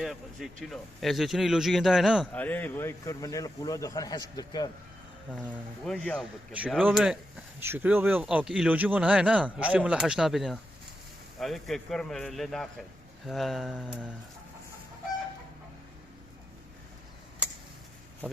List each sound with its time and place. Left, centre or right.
0.0 s a man's voice: centre
5.5 s a man's voice: centre